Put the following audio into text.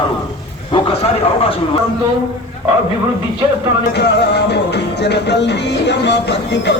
ఒకసారి అవకాశం ఇవ్వడంతో అభివృద్ధి చేస్తానని మోగించిన తల్లి అమ్మ పత్తి.